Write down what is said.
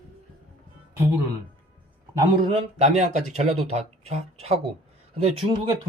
북으로는 남으로는 남해안까지 전라도 다 하고. 근데 중국의